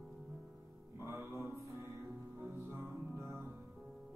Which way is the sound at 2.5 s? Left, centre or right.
Right.